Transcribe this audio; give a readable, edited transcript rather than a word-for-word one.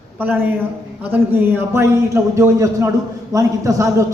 పలాని అతనికి అబ్బాయి ఇట్లా ఉద్యోగం చేస్తున్నాడు, వానికి ఇంత సాలరీ.